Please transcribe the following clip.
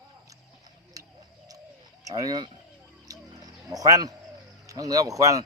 อันนี้ มะแขว่น ทางเหนือมะแขว่น